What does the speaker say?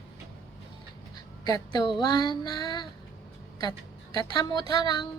Katvāna kaṭṭhamudaraṃ